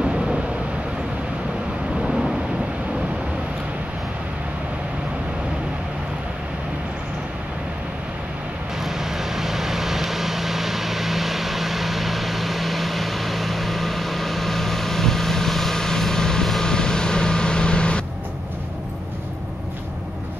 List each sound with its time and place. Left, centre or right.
0.0 s vehicle: centre
2.0 s thunder: centre
8.8 s vehicle: centre